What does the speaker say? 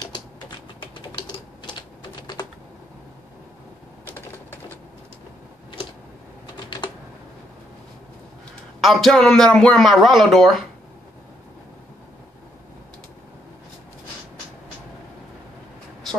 I'm telling them that I'm wearing my Rollador. So